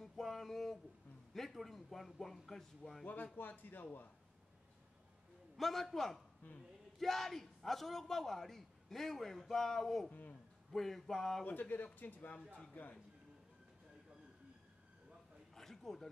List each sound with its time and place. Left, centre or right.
0.0 s a sound: centre
1.3 s a man's voice: centre
3.3 s speech: left
5.6 s a man's voice: centre
11.4 s speech: left
15.5 s a sound: centre